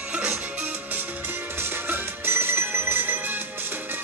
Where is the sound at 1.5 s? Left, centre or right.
Right.